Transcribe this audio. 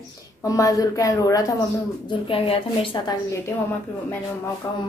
मम्मा जुल्करैन रो रहा था, मम्मा जुल्करैन गया था मेरे साथ आके लेटे मम्मा। फिर मैंने मम्मा को कहा।